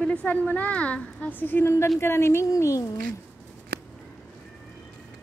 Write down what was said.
Bilisan mo na. Kasi sinundan ka na ni Mingming.